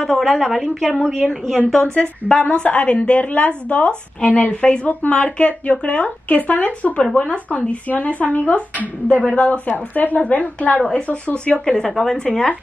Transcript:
La va a limpiar muy bien y entonces vamos a vender las dos en el Facebook Market, yo creo que están en súper buenas condiciones, amigos, de verdad, o sea, ustedes las ven, claro, eso sucio que les acabo de enseñar.